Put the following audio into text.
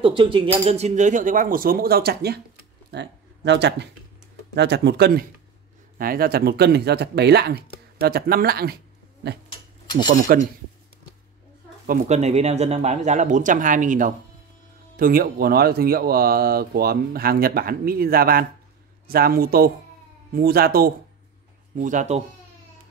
Tiếp tục chương trình thì em Dân xin giới thiệu cho các bác một số mẫu dao chặt nhé. Đấy, dao chặt này, dao chặt 1 cân này. Đấy, dao chặt 1 cân này, dao chặt 7 lạng này, dao chặt 5 lạng này. Đây, một con 1 cân này. Con 1 cân này bên em Dân đang bán với giá là 420.000 đồng. Thương hiệu của nó là thương hiệu của hàng Nhật Bản, Made in Japan, Yamuto, Muzato.